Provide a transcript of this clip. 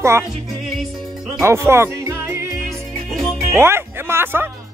Ó. Olha o foco. Oi, é massa, ó.